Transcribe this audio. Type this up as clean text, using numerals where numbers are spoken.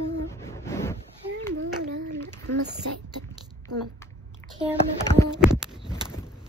I'm gonna set my camera up.